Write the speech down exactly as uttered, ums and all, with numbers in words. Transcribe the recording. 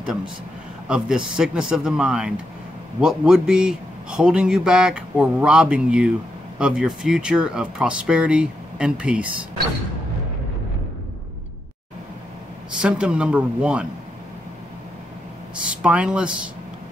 Symptoms of this sickness of the mind, what would be holding you back or robbing you of your future of prosperity and peace. Symptom number one, spineless,